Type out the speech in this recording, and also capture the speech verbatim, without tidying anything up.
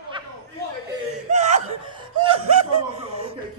Promo code, okay.